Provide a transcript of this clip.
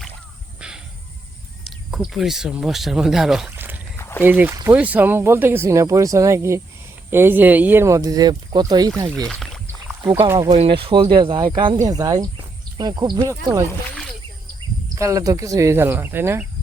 খুব পরিশ্রম বর্ষার মধ্যে। আরো এই যে পরিশ্রম বলতে কিছুই না, পরিশ্রম কি এই যে ইয়ের মধ্যে যে কত ই থাকে, পোকামাকড় না শোল দেওয়া যায়, কান দেওয়া যায়, মানে খুব বিরক্ত লাগে। কালে তো কিছু হয়ে যায় না, তাই না?